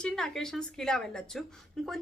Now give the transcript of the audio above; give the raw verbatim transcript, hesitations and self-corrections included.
చిన్న అకేషన్స్కి ఇలా వెళ్ళొచ్చు. ఇంకొంచెం.